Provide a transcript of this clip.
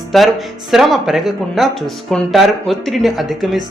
శ్రమ పెరగకుండా చూసుకుంటారు. ఒత్తిడిని అధిగమిస్తారు.